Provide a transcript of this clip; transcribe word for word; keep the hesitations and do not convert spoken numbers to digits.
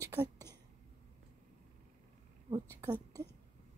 家帰って。お家帰って。